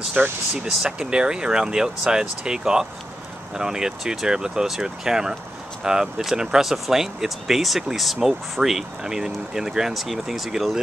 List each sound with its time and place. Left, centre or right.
0.2 s speech: right
0.7 s speech: centre